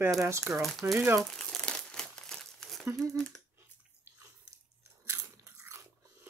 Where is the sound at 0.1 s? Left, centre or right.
Right.